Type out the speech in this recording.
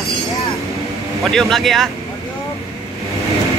Ya. Podium lagi ya. Podium.